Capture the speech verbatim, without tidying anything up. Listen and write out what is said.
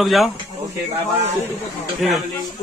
लोग जाओ। Okay, bye bye. ठीक है।